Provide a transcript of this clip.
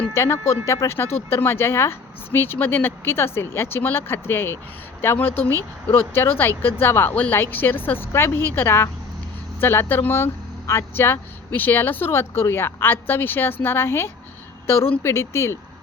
कोणत्या ना कोणत्या प्रश्नाचं उत्तर माझ्या ह्या स्पीचमध्ये नक्कीच असेल याची मला खात्री आहे. त्यामुळे तुम्ही रोजच्या रोज ऐकत जावा व लाईक, शेअर, सबस्क्राईबही करा. चला तर मग आजच्या विषयाला सुरुवात करूया. आजचा विषय असणार आहे तरुण पिढीतील.